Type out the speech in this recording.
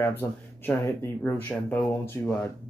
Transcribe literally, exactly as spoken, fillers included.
Grabs them, trying to hit the Rochambeau onto uh,